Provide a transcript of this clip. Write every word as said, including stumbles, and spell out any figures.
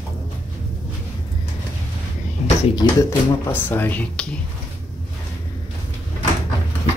Em seguida tem uma passagem aqui.